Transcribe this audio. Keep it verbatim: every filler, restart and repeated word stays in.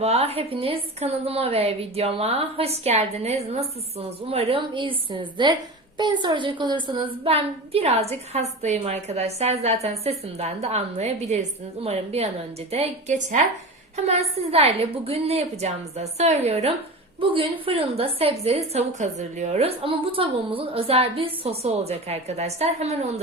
Hepiniz kanalıma ve videoma hoş geldiniz. Nasılsınız? Umarım iyisinizdir. Beni soracak olursanız ben birazcık hastayım arkadaşlar. Zaten sesimden de anlayabilirsiniz. Umarım bir an önce de geçer. Hemen sizlerle bugün ne yapacağımızı da söylüyorum. Bugün fırında sebzeli tavuk hazırlıyoruz. Ama bu tavuğumuzun özel bir sosu olacak arkadaşlar. Hemen onu da